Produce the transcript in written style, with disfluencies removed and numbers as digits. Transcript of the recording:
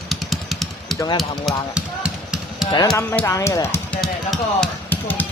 อยู่ตรงนั้นทำรางอ่ะ แต่ถ้าน้ำไม่ทางนี่ก็เลย ได้ๆแล้วก็ส่ง